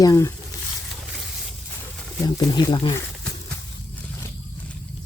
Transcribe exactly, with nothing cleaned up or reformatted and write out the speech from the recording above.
ยง ยังเป็นเห็ดละงะ